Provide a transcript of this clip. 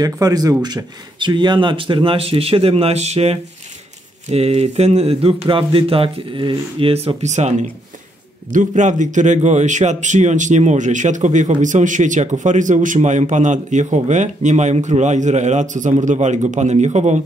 Jak faryzeusze. Czyli Jana 14, 17. Ten Duch Prawdy tak jest opisany. Duch Prawdy, którego świat przyjąć nie może. Świadkowie Jehowy są w świecie jako faryzeusze, mają Pana Jehowę, nie mają Króla Izraela, co zamordowali go Panem Jehową.